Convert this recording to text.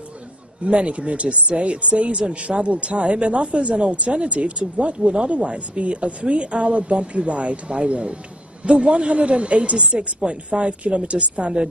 Many commuters say it saves on travel time and offers an alternative to what would otherwise be a 3-hour bumpy ride by road. The 186.5 kilometer standard